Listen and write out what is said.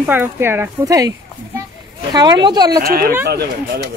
পারো পেয়ারা কোথায় খাওয়ার মতো? আল্লাহ, ছোট না।